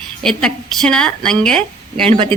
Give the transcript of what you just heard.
ಎದ್ದ ತಕ್ಷಣ ನನಗೆ ಗಣಪತಿ.